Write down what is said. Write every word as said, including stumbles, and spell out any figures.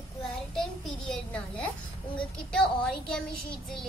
Quarantine பீரியட்னால உங்ககிட்ட origami sheets.